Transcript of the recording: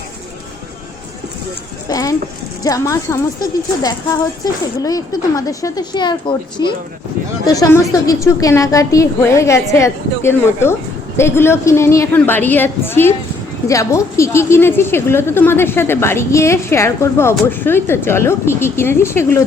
Pant, জামা সমস্ত কিছু দেখা হচ্ছে, সেগুলোই একটু তোমাদের সাথে শেয়ার করছি। তো সমস্ত কিছু কেনাকাটি হয়ে গেছে আজকের মতো। তো এগুলো কিনে নিয়ে এখন বাড়ি যাচ্ছি, যাব। কি কি কিনেছি সেগুলো তো তোমাদের সাথে বাড়ি গিয়ে শেয়ার করবো অবশ্যই। তো চলো কি কি কিনেছি সেগুলো।